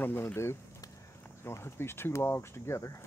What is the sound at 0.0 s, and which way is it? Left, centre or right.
Speech, left.